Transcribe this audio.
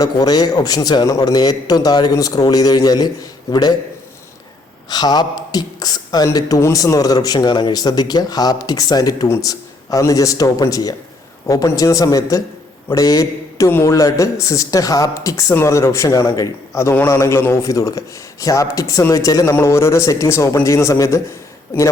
കുറേ ഓപ്ഷൻസ് കാണും. അവിടെ നിന്ന് ഏറ്റവും താഴേക്കൊന്ന് സ്ക്രോൾ ചെയ്ത് കഴിഞ്ഞാൽ ഇവിടെ ഹാപ്റ്റിക്സ് ആൻഡ് ടൂൺസ് എന്ന് പറഞ്ഞൊരു ഓപ്ഷൻ കാണാൻ കഴിയും. ശ്രദ്ധിക്കുക, ഹാപ്റ്റിക്സ് ആൻഡ് ടൂൺസ്. അതൊന്ന് ജസ്റ്റ് ഓപ്പൺ ചെയ്യുക. ഓപ്പൺ ചെയ്യുന്ന സമയത്ത് ഇവിടെ ഏറ്റവും മുകളിലായിട്ട് സിസ്റ്റം ഹാപ്റ്റിക്സ് എന്ന് പറഞ്ഞൊരു ഓപ്ഷൻ കാണാൻ കഴിയും. അത് ഓൺ ആണെങ്കിൽ ഒന്ന് ഓഫ് ചെയ്ത് കൊടുക്കുക. ഹാപ്റ്റിക്സ് എന്ന് വെച്ചാൽ നമ്മൾ ഓരോരോ സെറ്റിങ്സ് ഓപ്പൺ ചെയ്യുന്ന സമയത്ത് ഇങ്ങനെ